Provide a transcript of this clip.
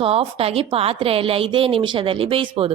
Soft ಆಗಿ ಪಾತ್ರೆಯಲ್ಲಿ 5 ನಿಮಿಷದಲ್ಲಿ ಬೇಯಿಸ್ಬೋದು.